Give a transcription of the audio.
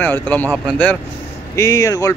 Ahorita lo vamos a prender. Y el golpe.